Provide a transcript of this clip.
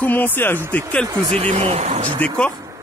Commencer à ajouter quelques éléments du décor.